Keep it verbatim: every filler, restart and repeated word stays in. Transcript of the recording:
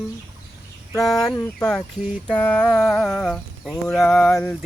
প্রাণ পাখিটা উড়াল।